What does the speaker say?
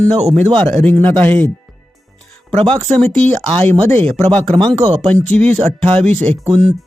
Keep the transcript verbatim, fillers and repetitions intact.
उमेदवार रिंगणात आहेत. प्रभाग समिती आयमध्ये प्रभाग क्रमांक पंचवीस, अठ्ठावीस, एकोण.